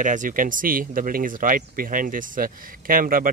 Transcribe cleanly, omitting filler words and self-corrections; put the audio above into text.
As you can see, the building is right behind this camera. But